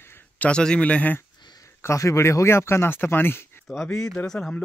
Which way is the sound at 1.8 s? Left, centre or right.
Left.